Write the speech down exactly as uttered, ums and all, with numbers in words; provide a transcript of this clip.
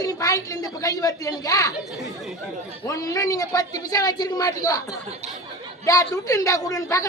பாக்கெட்ல இருந்து இப்ப கை வருது எனக்கு. ஒன்னும் நீங்க பத்து பைசா வச்சிருக்க மாட்டீங்க. டா துட்டு இருந்தா கொடுன்னு. பக்கத்துல.